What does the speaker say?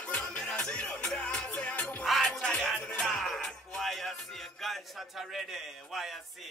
Hotter than that. Why you see a gunshot already? Why you see?